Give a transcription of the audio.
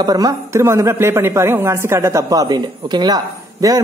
அப்புறமா திரும்ப வந்து ப்ளே பண்ணி பாருங்க, உங்க ஆன்சர் கரெக்டா தப்பா அப்படின்னு. ஓகேங்களா? தேவர்.